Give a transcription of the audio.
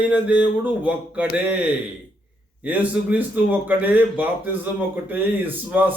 దేవుడు ఒక్కడే, యేసుక్రీస్తు ఒక్కడే, బాప్తిజం ఒకటే, విశ్వాసం.